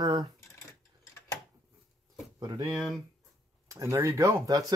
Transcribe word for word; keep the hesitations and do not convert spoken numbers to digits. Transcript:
Put it in, and there you go. That's it.